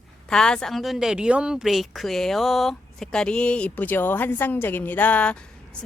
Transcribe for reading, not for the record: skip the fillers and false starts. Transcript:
다 쌍두인데 리온 브레이크예요. 색깔이 이쁘죠. 환상적입니다.